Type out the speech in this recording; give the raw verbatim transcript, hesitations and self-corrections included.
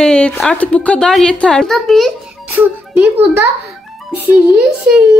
Evet, artık bu kadar yeter. Bu da bir, bir bu da şeyi şeyi.